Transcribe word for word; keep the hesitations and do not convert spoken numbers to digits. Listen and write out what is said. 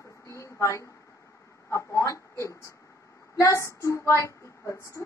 Fifteen y upon eight plus two y equals to.